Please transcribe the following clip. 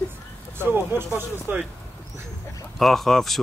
Все, можешь машину ставить. Ага, все.